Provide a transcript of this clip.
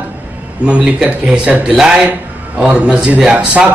ममलिकत की हैसियत दिलाए और मस्जिद अक्सा।